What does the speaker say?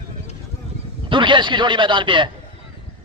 दुर्गेश की जोड़ी मैदान पे है।